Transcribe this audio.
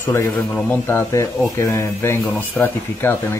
Che vengono montate o che vengono stratificate nel